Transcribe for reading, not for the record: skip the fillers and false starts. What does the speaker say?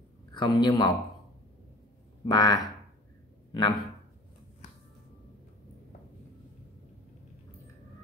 0 như 1 3 5.